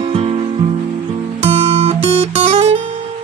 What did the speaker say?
(no speech)